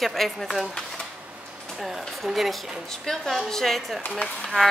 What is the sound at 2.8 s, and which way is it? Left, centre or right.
A woman's voice, centre.